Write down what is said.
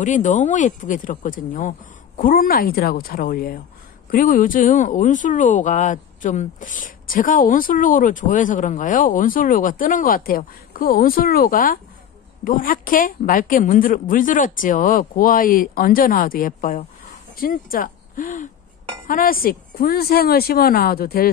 물이 너무 예쁘게 들었거든요. 그런 아이들하고 잘 어울려요. 그리고 요즘 온슬로우가 좀, 제가 온슬로우를 좋아해서 그런가요? 온슬로우가 뜨는 것 같아요. 그 온슬로우가 노랗게 맑게 물들었지요. 그 아이 얹어놔도 예뻐요. 진짜 하나씩 군생을 심어놔도 될.